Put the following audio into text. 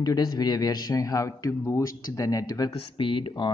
In today's video we are showing how to boost the network speed on